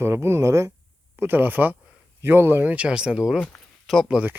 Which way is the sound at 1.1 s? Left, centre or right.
Right.